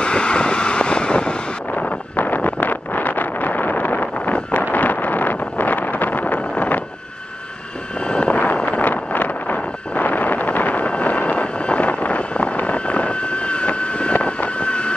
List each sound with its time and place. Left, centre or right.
0.0 s vehicle: centre
1.7 s wind noise: left
4.7 s vehicle: left
8.0 s vehicle: left